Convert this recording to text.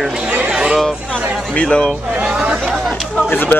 What up? Milo. Isabel.